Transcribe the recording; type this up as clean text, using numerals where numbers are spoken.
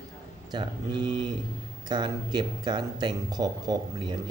จะมีการเก็บการแต่งขอบเหรียญ